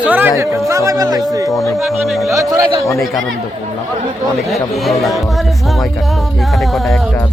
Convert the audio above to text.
যাই হোক, সব মিলে কিন্তু অনেক ভালো লাগলো, অনেক আনন্দ করলাম, অনেকটা ভালো লাগলো, অনেকটা সময় কাটলো। এখানে কটা একটা।